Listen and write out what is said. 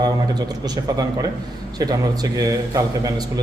ওনাকে যতটুকু শেফা দান করে সেটা আমরা হচ্ছে গিয়ে কালকে ব্যান্ডেজ খুলে।